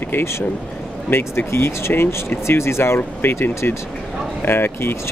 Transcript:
Makes the key exchange. It uses our patented key exchange.